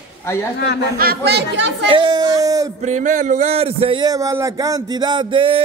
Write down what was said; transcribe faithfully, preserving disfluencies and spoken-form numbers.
Allá está el cuarto. Ah, pues yo fui. El primer lugar se lleva la cantidad de...